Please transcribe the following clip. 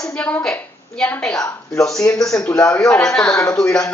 Sentía como que ya no pegaba. ¿Lo sientes en tu labio o es como que no tuvieras